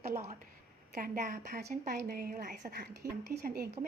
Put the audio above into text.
ตลอด กานดาพาฉันไปในหลายสถานที่ที่ฉันเองก็ไม่